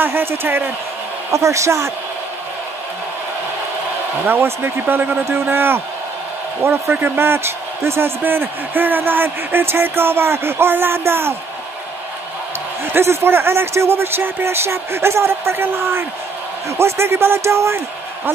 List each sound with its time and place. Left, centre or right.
0.0 s a man's voice: right
1.3 s a woman's voice: right
4.3 s a man's voice: right
12.8 s a man's voice: right